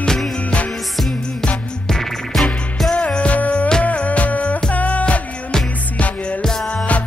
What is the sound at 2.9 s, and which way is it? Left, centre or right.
Music, left.